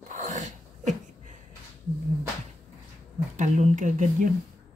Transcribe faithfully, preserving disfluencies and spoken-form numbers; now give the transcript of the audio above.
Magtalon ka agad yun.